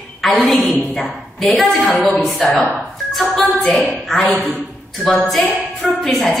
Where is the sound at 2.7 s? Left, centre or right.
Centre.